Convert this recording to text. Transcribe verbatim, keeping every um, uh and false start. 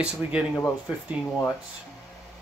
Basically getting about fifteen watts.